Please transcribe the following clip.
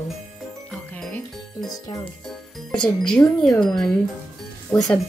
Okay. In Star Wars. There's a junior one with a